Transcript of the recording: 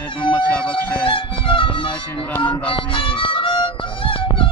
محمد شاہ بخش ءِ، فرمائش عمران مندازی ءِ۔